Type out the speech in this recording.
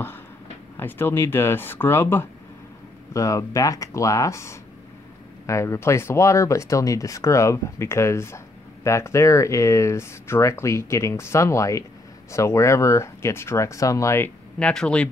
I still need to scrub the back glass. I replaced the water, but still need to scrub because back there is directly getting sunlight. So wherever gets direct sunlight naturally